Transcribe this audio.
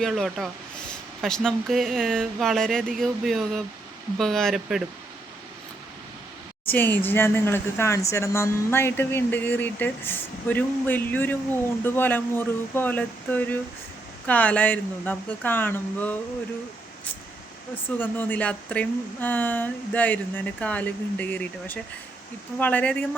ഉള്ളൂ കേട്ടോ. പക്ഷെ നമുക്ക് വളരെയധികം ഉപകാരപ്പെടും. ചേഞ്ച് ഞാൻ നിങ്ങൾക്ക് കാണിച്ചു തരാം. നന്നായിട്ട് വിണ്ട് കീറിയിട്ട് ഒരു വലിയൊരു വൂണ്ട് പോലെ, മുറിവ് പോലത്തെ ഒരു കാലായിരുന്നു. നമുക്ക് കാണുമ്പോൾ ഒരു സുഖം തോന്നില്ല, അത്രയും ഇതായിരുന്നു എന്റെ കാല് വിണ്ട് കീറിയിട്ട്. പക്ഷെ ഇപ്പം വളരെയധികം.